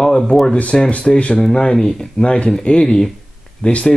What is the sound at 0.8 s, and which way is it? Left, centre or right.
Speech, left.